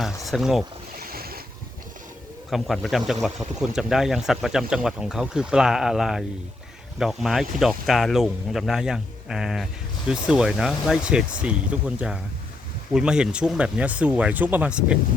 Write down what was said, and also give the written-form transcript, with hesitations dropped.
สงบ คำขวัญประจำจังหวัดเขาทุกคนจำได้ยังสัตว์ประจำจังหวัดของเขาคือปลาอะไร ดอกไม้คือดอกกาหลงจำได้ยัง ดูสวยนะไล่เฉดสีทุกคนจะ อุ้ยมาเห็นช่วงแบบเนี้ยสวยช่วงประมาณ 11